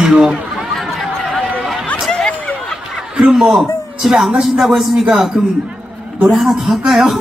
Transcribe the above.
이거. 그럼 뭐 집에 안 가신다고 했으니까 그럼 노래 하나 더 할까요?